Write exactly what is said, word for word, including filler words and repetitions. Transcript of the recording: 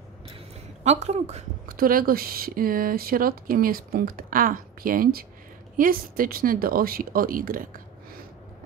Okrąg, którego środkiem jest punkt A pięć, jest styczny do osi O Y.